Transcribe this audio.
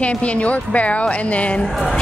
Champion York barrel, and then